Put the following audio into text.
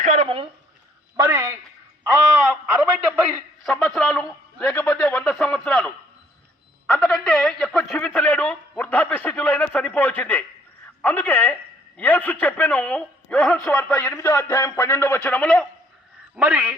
ప్రకారము మరి ఆ 60-70 సంవత్సరాలు లేకపోతే 100 సంవత్సరాలు అంతకంటే ఎక్కువ జీవించలేడు, వృద్ధాప్య స్థితిలో అయినా చనిపోవచ్చింది. అందుకే యేసు చెప్పెను యోహాను సువార్త 8వ అధ్యాయం 12వ వచనములో, మరి.